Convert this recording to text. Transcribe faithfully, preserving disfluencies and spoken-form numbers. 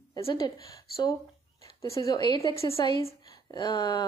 Isn't it? So this is your eighth exercise. Uh,